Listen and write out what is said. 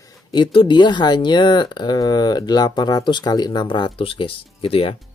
Itu dia hanya 800 kali 600 guys, gitu ya.